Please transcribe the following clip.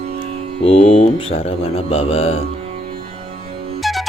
ஓம் சரவண பவ.